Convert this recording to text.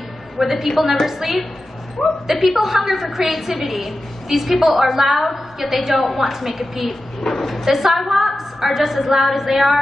Where the people never sleep. The people hunger for creativity. These people are loud, yet they don't want to make a peep. The sidewalks are just as loud as they are.